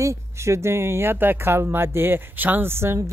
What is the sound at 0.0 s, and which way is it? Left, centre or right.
Speech, right.